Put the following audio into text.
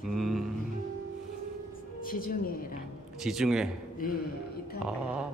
지중해란. 지중해. 네, 이탈리아. 아.